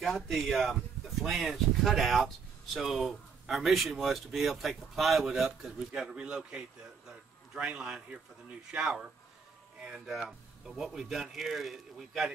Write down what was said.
Got the flange cut out, so our mission was to be able to take the plywood up because we've got to relocate the drain line here for the new shower. And but what we've done here is we've got it.